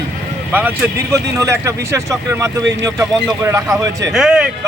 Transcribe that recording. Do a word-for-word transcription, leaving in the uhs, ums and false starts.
বাংলাদেশের দীর্ঘদিন হলে একটা বিশেষ চক্রের মাধ্যমে এই নিয়োগটা বন্ধ করে রাখা হয়েছে।